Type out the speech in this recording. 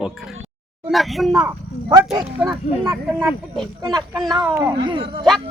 Okay.